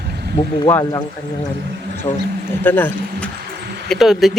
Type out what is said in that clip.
Bubuwal ang kanyang ano. So, ito na. Ito,